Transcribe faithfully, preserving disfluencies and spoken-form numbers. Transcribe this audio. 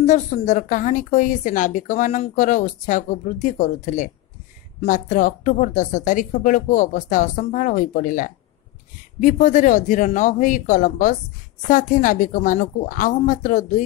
ସୁନ୍ଦର ସୁନ୍ଦର କାହାଣୀ କହି ସେ ନାବିକମାନଙ୍କର ଉତ୍ସାହକୁ ବୃଦ୍ଧି କରୁଥିଲେ। ମାତ୍ର ଅକ୍ଟୋବର ଦଶ ତାରିଖ ବେଳକୁ ଅବସ୍ଥା ଅସମ୍ଭାଳ ହୋଇପଡ଼ିଲା। ବିପଦରେ ଅଧୀର ନ ହୋଇ କଲମ୍ବସ୍ ସାଥୀ ନାବିକମାନଙ୍କୁ ଆଉ ମାତ୍ର ଦୁଇ।